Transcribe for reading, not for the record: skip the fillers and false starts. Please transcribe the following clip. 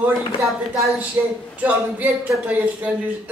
Oni zapytali się, czy on wie, co to jest ten